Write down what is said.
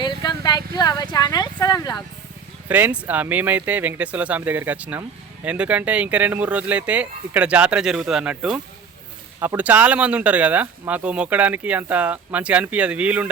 Welcome back to our channel Sadan vlogs. Friends, మేమైతే వెంకటేశ్వర స్వామి దగ్గరికి వచ్చినాం. ఎందుకంటే ఇంకా 2-3 రోజులైతే ఇక్కడ జాతర జరుగుతుంది అన్నట్టు. అప్పుడు చాలా మంది ఉంటారు కదా, మాకు మొక్కడానికి అంత మంచిగా అనిపించదు, వీలుండదు.